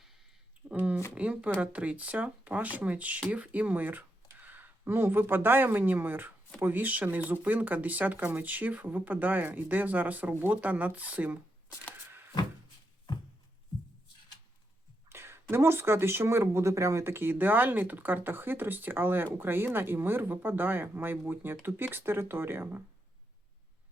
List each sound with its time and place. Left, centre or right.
0.7 s speech: centre
11.9 s a sound: right
15.1 s speech: right